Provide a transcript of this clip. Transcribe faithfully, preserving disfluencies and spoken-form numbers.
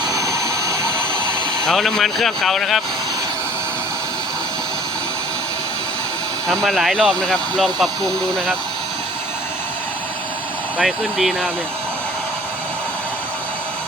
เอาน้ำมันเครื่องเก่านะครับ ทำมาหลายรอบนะครับ ลองปรับปรุงดูนะครับ ไฟขึ้นดีนะครับเนี่ย